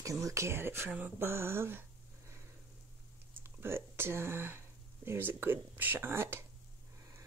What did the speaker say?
You can look at it from above, but there's a good shot.